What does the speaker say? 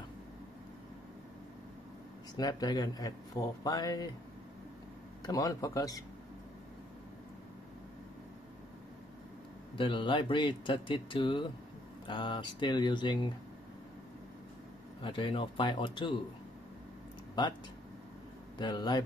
Snapdragon 845. Come on, focus. The Library 32 are still using Adreno 502, but the